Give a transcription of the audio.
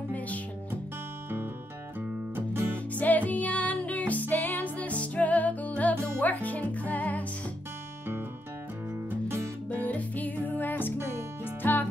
Mission. Says he understands the struggle of the working class. But if you ask me, he's talking.